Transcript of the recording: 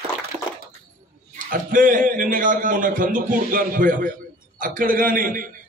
అట్లే నిన్న కాక మొన్న కందుకూరు కాని పోయాం. అక్కడ కానీ.